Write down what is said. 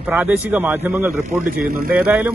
പ്രാദേശിക മാധ്യമങ്ങൾ റിപ്പോർട്ട് ചെയ്യുന്നുണ്ട്. ഏതായാലും.